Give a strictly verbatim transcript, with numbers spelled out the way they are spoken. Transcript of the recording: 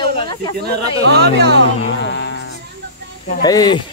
Si tiene rato. Obvio. Hey.